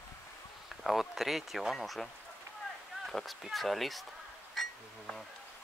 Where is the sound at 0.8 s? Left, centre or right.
Centre.